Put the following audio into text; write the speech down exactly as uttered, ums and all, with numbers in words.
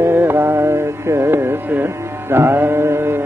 राक्षस।